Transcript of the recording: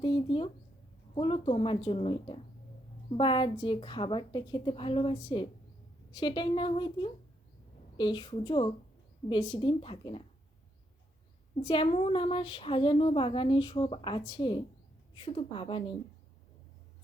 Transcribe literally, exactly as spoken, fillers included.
দিও, বলো তোমার জন্য এটা, বা যে খাবারটা খেতে ভালোবাসে সেটাই না হয় দিও। এই সুযোগ বেশি দিন থাকে না। যেমন আমার সাজানো বাগানে সব আছে, শুধু বাবা নেই।